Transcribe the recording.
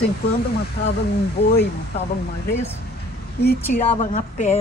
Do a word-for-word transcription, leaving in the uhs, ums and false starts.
De vez em quando matavam um boi, matavam uma res e tiravam a pele.